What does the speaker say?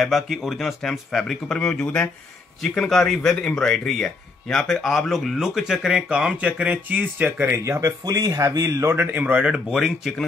की original stems fabric के ऊपर भी मौजूद हैं। चिकनकारी विद एम्ब्रॉयडरी है। यहाँ पे आप लोग लुक चेक करें, काम चेक करें, चीज चेक करें। यहाँ पे fully heavy loaded embroidered boring chicken।